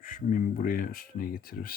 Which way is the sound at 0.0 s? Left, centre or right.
Left.